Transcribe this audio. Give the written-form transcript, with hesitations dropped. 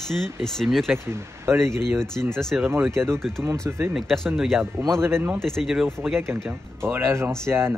Ici, et c'est mieux que la clim. Oh les grillotines, ça c'est vraiment le cadeau que tout le monde se fait mais que personne ne garde. Au moindre événement, t'essayes de le refourguer à quelqu'un. Oh la gentiane.